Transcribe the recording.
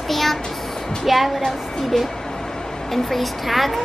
Stamps. Yeah, what else do you do? And freeze tag.